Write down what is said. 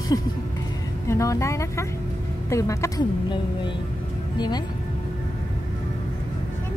เดี๋ยวนอนได้นะคะ ตื่นมาก็ถึงเลย ดีไหม?